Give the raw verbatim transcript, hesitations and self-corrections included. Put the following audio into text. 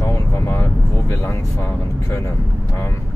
Schauen wir mal, wo wir langfahren können. Ähm,